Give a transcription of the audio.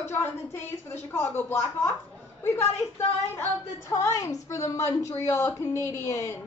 Jonathan Toews for the Chicago Blackhawks. We've got a sign of the times for the Montreal Canadiens,